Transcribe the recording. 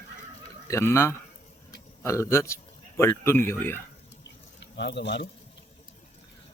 त्यांना अलगच पलटून घेऊया. मारू.